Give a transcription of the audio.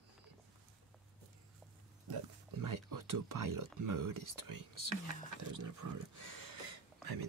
That my autopilot mode is doing, so there's no problem. I mean,